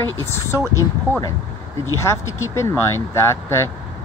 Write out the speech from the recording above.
It's so important that you have to keep in mind that